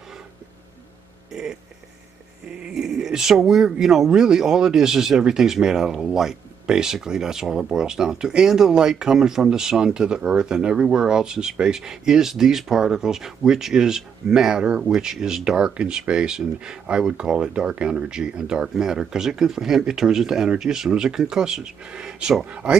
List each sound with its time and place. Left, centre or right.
1.3 s speech: centre
2.7 s speech: centre